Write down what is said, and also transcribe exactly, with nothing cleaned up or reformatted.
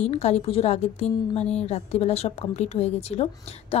কালী পুজোর আগের দিন মানে রাত্রিবেলা সব কমপ্লিট হয়ে গেছিলো। তো।